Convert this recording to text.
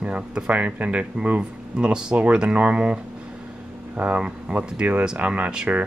the firing pin to move a little slower than normal. What the deal is, I'm not sure.